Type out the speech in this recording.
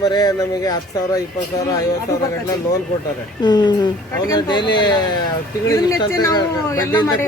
ಬರೇ ನಮಗೆ 10,000, 20,000, 50,000 ಗಟ್ಟಲೆ ಲೋನ್ ಕೊಟ್ಟಾರೆ. ಹ್ಞೂ ಹ್ಞೂ ಅವನ್ನ ಡೈಲಿ ತಿಂಗಳಿಗೆ ಇಷ್ಟಂತ ಬಡ್ಡಿ.